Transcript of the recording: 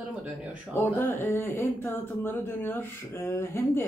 Mı dönüyor şu anda? Orada hem tanıtımları dönüyor hem de.